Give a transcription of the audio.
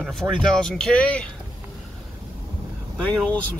140,000 K. Bang & Olufsen.